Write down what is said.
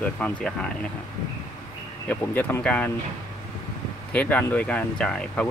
กิดความเสียหายนะฮะ เดี๋ยวผมจะทำการ test run โดยการจ่าย power